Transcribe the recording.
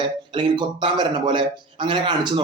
അല്ലെങ്കിൽ കൊത്താൻ വരുന്ന പോലെ അങ്ങനെ കാണിച്ച്.